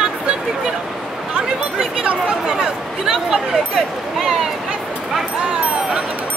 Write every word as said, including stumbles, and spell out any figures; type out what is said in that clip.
I'm still thinking of, I'm even thinking of something else. You now come here again. Uh, uh,